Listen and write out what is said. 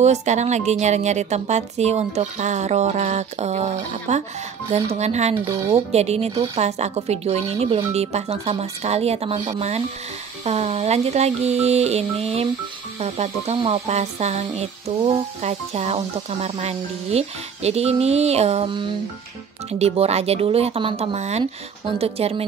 Sekarang lagi nyari-nyari tempat sih untuk taruh rak gantungan handuk. Jadi ini tuh pas aku videoin ini belum dipasang sama sekali ya teman-teman. Lanjut lagi, ini Pak Tukang mau pasang itu kaca untuk kamar mandi. Jadi ini dibor aja dulu ya teman-teman. Untuk cermin.